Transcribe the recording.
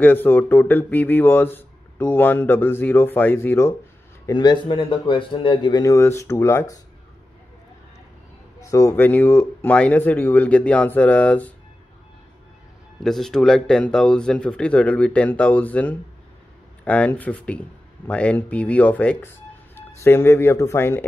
Okay, so total PV was 210050. Investment in the question they are giving you is 2 lakhs. So when you minus it, you will get the answer as, this is 2,10,050, so it will be 10,050, my NPV of X. Same way we have to find